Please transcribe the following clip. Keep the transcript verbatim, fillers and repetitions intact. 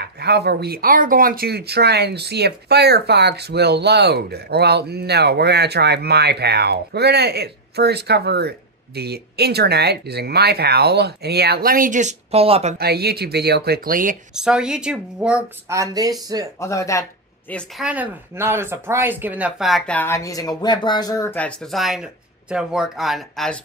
However, we are going to try and see if Firefox will load. Or well, no, we're gonna try MyPal. We're gonna first cover the internet using MyPal. And yeah, let me just pull up a, a YouTube video quickly. So YouTube works on this, uh, although that is kind of not a surprise given the fact that I'm using a web browser that's designed to work on as